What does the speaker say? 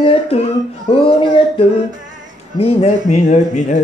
Minette, oh Minette, Minette, Minette, Minette.